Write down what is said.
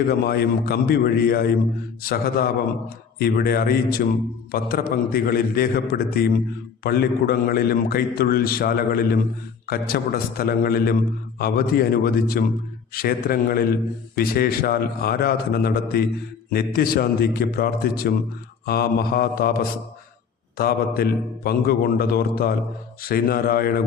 പ്രത്യേകമായും കമ്പി വഴിയായും സഹതാപം ഇവിടെ അറിയിച്ചും പത്രപംക്തികളിൽ രേഖപ്പെടുത്തിയും പള്ളിക്കൂടങ്ങളിലും കൈത്തൊഴിൽ ശാലകളിലും കച്ചവട സ്ഥലങ്ങളിലും അവധി അനുവദിച്ചും ക്ഷേത്രങ്ങളിൽ വിശേഷാൽ ആരാധന നടത്തി നിത്യശാന്തിക്ക് പ്രാർത്ഥിച്ചും ആ മഹാതാപത്തിൽ പങ്കുകൊണ്ടതോർത്താൽ ശ്രീനാരായണ.